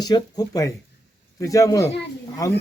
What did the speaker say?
शेत खूप आहे, त्याच्यामुळं.